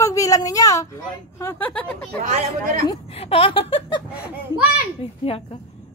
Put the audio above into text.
Magbilang ninyo. Bahala mo dira. One! Yaka.